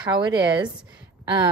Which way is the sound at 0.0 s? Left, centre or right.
Centre.